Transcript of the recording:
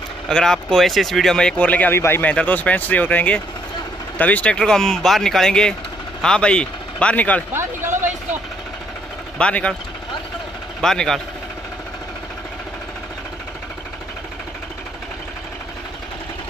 अगर आपको ऐसे इस वीडियो में एक और लेके अभी भाई महिंद्रा 265 से और करेंगे, तभी इस ट्रैक्टर को हम बाहर निकालेंगे। हाँ भाई बाहर निकाल, बाहर निकालो भाई इसको, बाहर निकाल, बाहर निकाल।